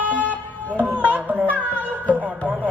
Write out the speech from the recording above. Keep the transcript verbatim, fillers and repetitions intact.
ไม่มีปากเลยที่แอบรักแอบ